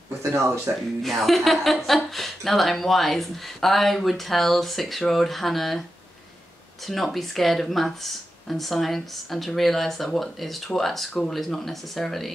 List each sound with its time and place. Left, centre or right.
0.7 s speech: right
1.0 s speech: centre
6.9 s speech: centre